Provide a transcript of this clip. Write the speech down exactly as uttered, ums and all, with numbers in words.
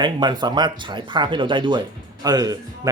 มันสามารถฉายภาพให้เราได้ด้วย เออ